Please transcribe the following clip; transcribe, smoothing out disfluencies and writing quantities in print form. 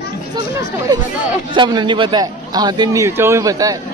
सबने स्टोरी पता है। सबने नहीं पता है। हाँ, तेन नहीं, चौबीस पता है।